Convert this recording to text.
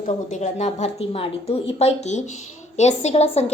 ಹುದ್ದೆಗಳನ್ನು ಭರ್ತಿ ಮಾಡಿದ್ದು, ಈ ಪೈಕಿ ಎಸ್ಸಿಗಳ ಸಂಖ್ಯೆ.